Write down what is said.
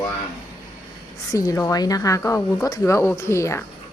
400นะคะ ก็วุ้นก็ถือว่าโอเคอะ